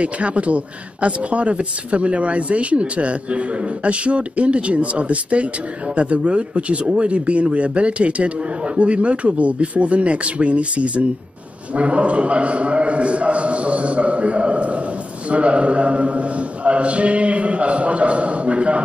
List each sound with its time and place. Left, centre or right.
0.0 s a man's voice: right